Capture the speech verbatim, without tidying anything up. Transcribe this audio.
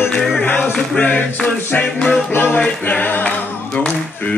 Your house of bricks, or Satan will blow it down. Don't.